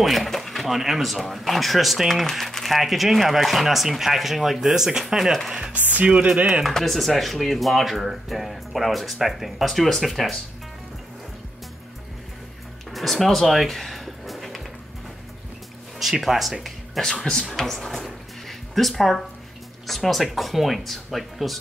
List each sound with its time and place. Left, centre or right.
0.0 s speech: centre
5.7 s speech: right
6.1 s speech: centre
6.6 s speech: centre
12.9 s a sound: centre
16.0 s speech: centre
17.0 s speech: centre
17.6 s speech: centre